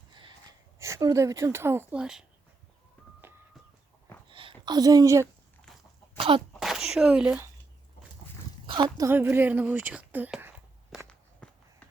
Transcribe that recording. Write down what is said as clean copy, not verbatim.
Şurada bütün tavuklar. Az önce kat şöyle katlık öbürlerine bu çıktı.